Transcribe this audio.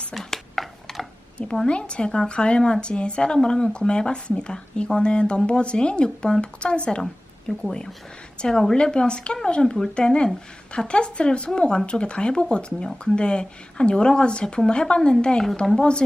이번엔 제가 가을맞이 세럼을 한번 구매해봤습니다. 이거는 넘버즈인 6번 폭잔 세럼 요거예요. 제가 올리브영 스킨로션 볼 때는 다 테스트를 손목 안쪽에 다 해보거든요. 근데 한 여러 가지 제품을 해봤는데 이 넘버즈